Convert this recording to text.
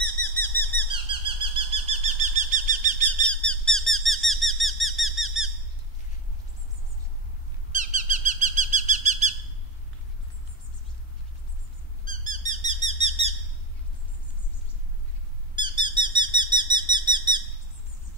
(no speech)